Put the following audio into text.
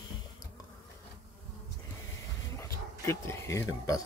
It's good to hear them buzzing.